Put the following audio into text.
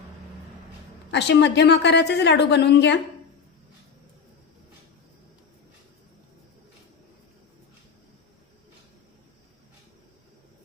असे मध्यम आकाराचेच लाडू बनवून घ्या.